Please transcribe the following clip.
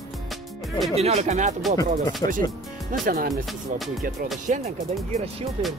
17 metų buvo proga susipažinti. Nu, senamiestis va puikiai atrodo. Šiandien, kadangi yra šilta ir